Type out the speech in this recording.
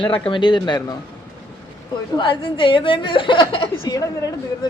Recommend ചെയ്തിട്ടുണ്ടായിരുന്നോ? ഒരു പ്രാവശ്യം ചെയ്തതിന് ക്ഷീണം ഇതുവരെയായിട്ട് തീർന്നിട്ടില്ല.